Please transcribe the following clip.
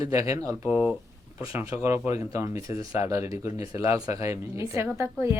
দেখেন অল্প প্রশংসা করার পরে কিন্তু আমার মিসেসের চাটা রেডি করে নিয়েছে, লাল চা খাই আমি। মিছা কথা কই।